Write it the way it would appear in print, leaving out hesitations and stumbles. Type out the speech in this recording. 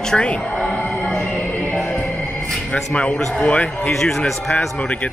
Train. That's my oldest boy. He's using his Pasmo to get